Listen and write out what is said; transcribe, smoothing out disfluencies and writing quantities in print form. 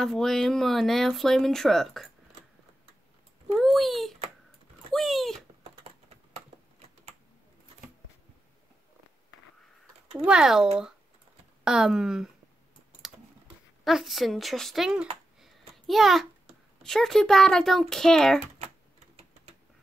Halfway my now flaming truck. Wee! Wee! Well, that's interesting. Yeah, sure, too bad I don't care.